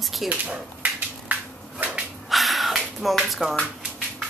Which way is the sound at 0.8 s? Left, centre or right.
Right.